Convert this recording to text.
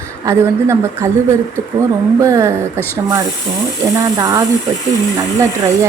அது வந்து நம்ம கழுவுறதுக்கும் ரொம்ப கஷ்டமாக இருக்கும். ஏன்னா அந்த ஆவி பட்டு இன்னும் நல்லா ட்ரை.